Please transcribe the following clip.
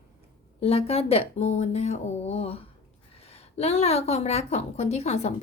แล้วก็ The Moon นะคะ โอ้ เรื่องราวความรักของคนที่ความสัม